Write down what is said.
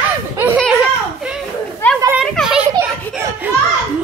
Vamos, galera, corre.